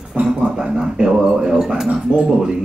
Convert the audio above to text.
八卦版啊、LOL 版啊、Mobile。